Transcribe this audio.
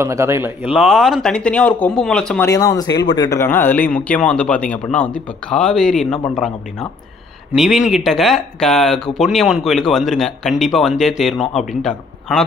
அந்த கதையில் எல்லாரும் தனித்தனியாக ஒரு கொம்பு முளைச்ச மாதிரியே தான் வந்து செயல்பட்டுக்கிட்டு இருக்காங்க. அதுலேயும் முக்கியமாக வந்து பார்த்திங்க அப்படின்னா வந்து இப்போ காவேரி என்ன பண்ணுறாங்க அப்படின்னா, நிவின் கிட்டக்க பொன்னியம்மன் கோயிலுக்கு வந்துருங்க, கண்டிப்பாக வந்தே தேரணும் அப்படின்ட்டாங்க. ஆனால்